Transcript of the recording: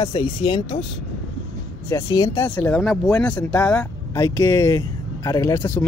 600. Se asienta, se le da una buena sentada. Hay que arreglar esta.